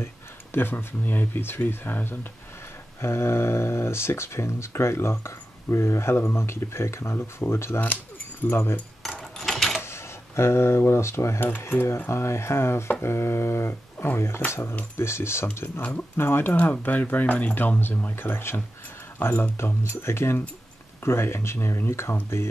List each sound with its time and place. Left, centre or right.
0.0 s speech: left
9.4 s a sound: centre
9.8 s speech: left
18.1 s speech: left
19.5 s speech: left